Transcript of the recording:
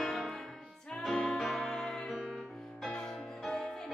Summertime and the living.